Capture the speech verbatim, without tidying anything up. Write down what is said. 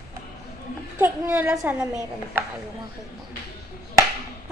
Check nyo na lang sana meron pa kayo makita.